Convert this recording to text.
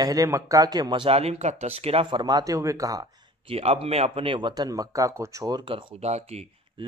अहले मक्का के मज़ालिम का तज़किरा फरमाते हुए कहा कि अब मैं अपने वतन मक्का को छोड़कर खुदा की।